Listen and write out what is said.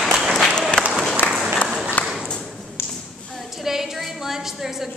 Today during lunch, there's a